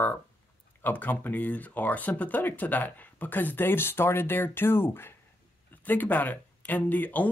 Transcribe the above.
Of companies are sympathetic to that because they've started there too. Think about it. And the